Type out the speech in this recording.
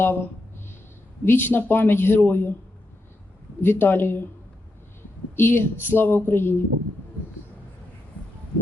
Слава! Вічна пам'ять герою Віталію і слава Україні!